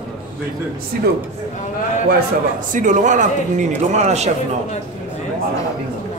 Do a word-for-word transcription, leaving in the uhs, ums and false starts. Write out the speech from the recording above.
Sido. Ouais, ça va. Sido, longola na nini? Longola na chef na. Longola na binga.